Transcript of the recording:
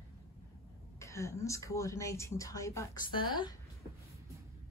Curtains, coordinating tie backs there.